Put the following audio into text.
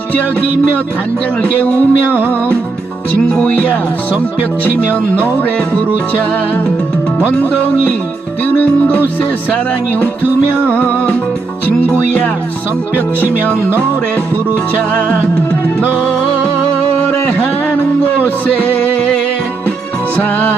적이며 단장을 깨우면 친구야 손뼉치며 노래 부르자. 먼동이 뜨는 곳에 사랑이 움트면 친구야 손뼉치며 노래 부르자. 노래하는 곳에.